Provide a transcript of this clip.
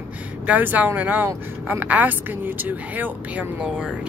Goes on and on. I'm asking you to help him, Lord.